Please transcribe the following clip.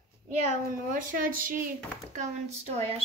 Yeah, un orchard și ca un store.